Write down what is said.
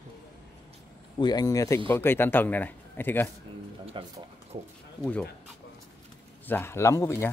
Ui, anh Thịnh có cây tán tầng này này, anh Thịnh ơi. Ừ, tán tầng có khổ. Ui rồi. Giả lắm quý vị nhá.